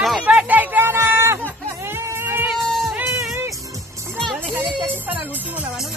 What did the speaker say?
Happy birthday, Grandma! Voy a dejar este aquí para el último, la van a.